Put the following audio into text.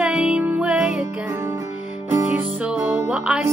Same way again. If you saw what I